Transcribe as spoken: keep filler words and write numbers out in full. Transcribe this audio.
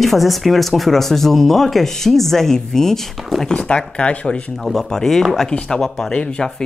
De fazer as primeiras configurações do Nokia X R vinte. Aqui está a caixa original do aparelho, aqui está o aparelho já feito.